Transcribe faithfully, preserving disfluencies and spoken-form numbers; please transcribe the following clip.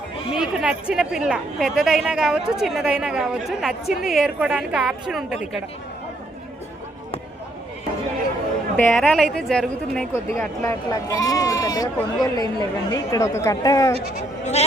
మీకు నచ్చిన పిల్ల పెద్దదైనా కావచ్చు, చిన్నదైనా కావచ్చు, నచ్చింది ఏరుకోవడానికి ఆప్షన్ ఉంటుంది ఇక్కడ. బేరాలు అయితే జరుగుతున్నాయి కొద్దిగా అట్లా అట్లా, కానీ పెద్దగా కొనుగోలు ఏం లేవండి. ఇక్కడ ఒక కట్ట.